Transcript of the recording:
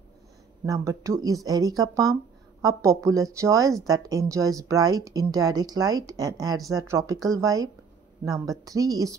Number 2 is Areca palm, a popular choice that enjoys bright indirect light and adds a tropical vibe. Number 3 is